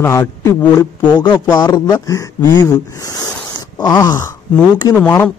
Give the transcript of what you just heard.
അടിപൊളി പുക പാറുന്ന ബീഫ്. ആ മൂക്കിന് മണം.